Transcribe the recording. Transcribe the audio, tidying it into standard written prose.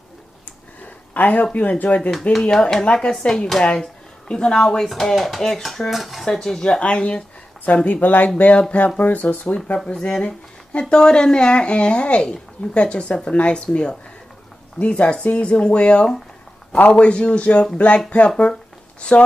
I hope you enjoyed this video. And like I say, you guys, you can always add extra, such as your onions. Some people like bell peppers or sweet peppers in it. And throw it in there, and hey, you got yourself a nice meal. These are seasoned well. Always use your black pepper. Salt.